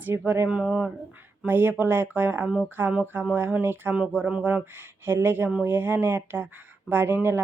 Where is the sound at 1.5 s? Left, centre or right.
Right.